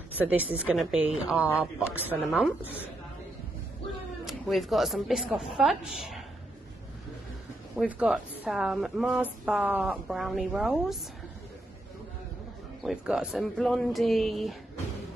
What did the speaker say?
So this is going to be our box for the month. We've got some Biscoff fudge. We've got some Mars Bar brownie rolls. We've got some Blondie.